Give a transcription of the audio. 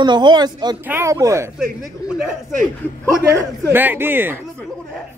On a horse, a cowboy. What that say, nigga? What that say? What that say? Back then. Look what that.